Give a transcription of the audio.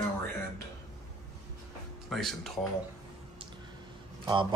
Shower head, nice and tall.